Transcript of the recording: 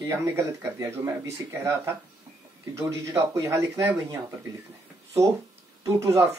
ये हमने गलत कर दिया, जो मैं अभी से कह रहा था कि जो डिजिट आपको यहां लिखना है वही यहां पर भी लिखना है। सो 2 2 are।